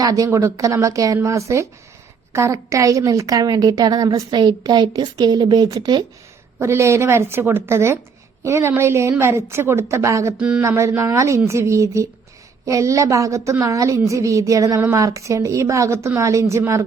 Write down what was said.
ആദ്യം കൊടുക്കുക. നമ്മളെ ക്യാൻവാസ് കറക്റ്റായി നിൽക്കാൻ വേണ്ടിയിട്ടാണ് നമ്മൾ സ്ട്രെയിറ്റായിട്ട് സ്കെയിൽ ഉപയോഗിച്ചിട്ട് ഒരു ലൈന് വരച്ച് കൊടുത്തത്. ഇനി നമ്മൾ ഈ ലൈൻ വരച്ച് കൊടുത്ത ഭാഗത്ത് നിന്ന് നമ്മളൊരു 4 ഇഞ്ച് വീതി, എല്ലാ ഭാഗത്തും 4 ഇഞ്ച് വീതിയാണ് നമ്മൾ മാർക്ക് ചെയ്യേണ്ടത്. ഈ ഭാഗത്തും 4 ഇഞ്ച് മാർക്ക്.